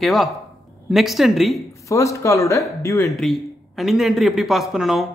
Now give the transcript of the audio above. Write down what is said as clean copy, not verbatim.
ஓகேவா? Next entry first காலோட due entry. And இந்த என்ட்ரி எப்படி பாஸ் பண்ணணும்?